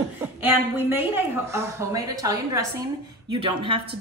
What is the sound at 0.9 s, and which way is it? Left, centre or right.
Speech, centre.